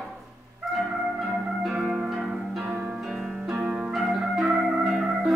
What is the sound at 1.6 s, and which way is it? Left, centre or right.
Organ, centre.